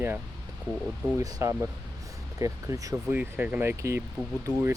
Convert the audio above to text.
Таку одну із самих таких ключових, на якій будується.